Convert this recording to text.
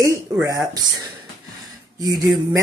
8 reps, you do